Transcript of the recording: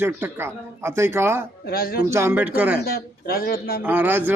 टक्का. आताही काळा तुमचा आंबेडकर आहे. राजरत्न. हा, राज.